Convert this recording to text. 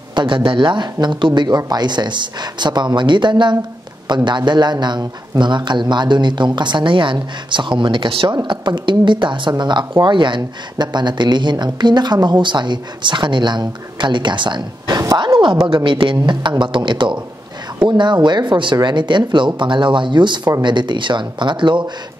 Tagadala ng tubig or Pisces sa pamamagitan ng pagdadala ng mga kalmado nitong kasanayan sa komunikasyon at pag-imbita sa mga Aquarian na panatilihin ang pinakamahusay sa kanilang kalikasan. Paano nga ba gamitin ang batong ito? Una, wear for serenity and flow. Pangalawa, use for meditation. Pangatlo,